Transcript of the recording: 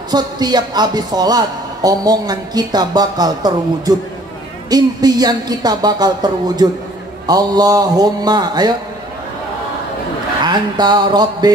Setiap habis sholat, omongan kita bakal terwujud, impian kita bakal terwujud. Allahumma, ayo, anta rabbi.